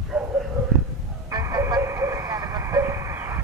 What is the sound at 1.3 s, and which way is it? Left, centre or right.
Music, right.